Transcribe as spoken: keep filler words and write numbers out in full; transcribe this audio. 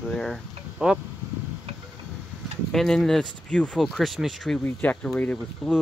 There. Up. And then this beautiful Christmas tree we decorated with blue.